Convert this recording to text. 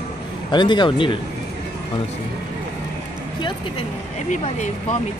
I didn't think I would need it, honestly. 気をつけてね。Everybody vomit.